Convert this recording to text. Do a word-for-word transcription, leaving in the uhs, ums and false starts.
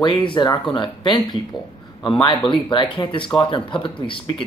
Ways that aren't gonna offend people on my belief, but I can't just go out there and publicly speak it.